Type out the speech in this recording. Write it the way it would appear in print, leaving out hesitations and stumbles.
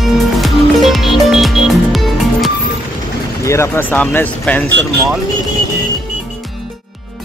ये रहा अपना सामने स्पेंसर मॉल।